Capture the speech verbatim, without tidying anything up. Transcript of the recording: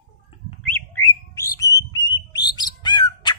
(no speech)